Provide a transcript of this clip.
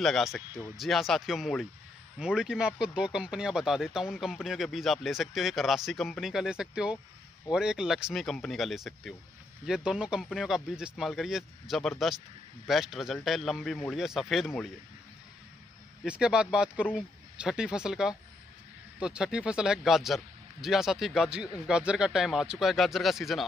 लगा सकते हो। जी हाँ साथियों, मूली की मैं आपको दो कंपनियां बता देता हूँ, उन कंपनियों के बीज आप ले सकते हो। एक राशि कंपनी का ले सकते हो और एक लक्ष्मी कंपनी का ले सकते हो। ये दोनों कंपनियों का बीज इस्तेमाल करिए, ज़बरदस्त बेस्ट रिजल्ट है। लंबी मूली है, सफ़ेद मूली है। इसके बाद बात करूँ छठी फसल का, तो छठी फसल है गाजर। जी हाँ साथी, गाजर का टाइम आ चुका है, गाजर का सीज़न।